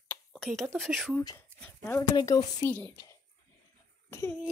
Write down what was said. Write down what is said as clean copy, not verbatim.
Okay, got the fish food. Now we're gonna go feed it. Okay.